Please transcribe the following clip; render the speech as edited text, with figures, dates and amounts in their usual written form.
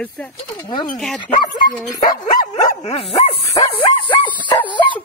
Cadê as crianças?